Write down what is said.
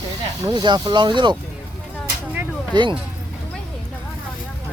หมูที่จะลองดูสิลูก จริง ไม่เห็นแต่ว่าตอนนี้